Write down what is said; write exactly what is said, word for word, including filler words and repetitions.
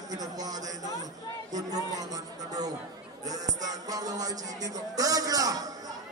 The father, you know, good performance, my bro. You understand? Pablo Y G, big up Burglar.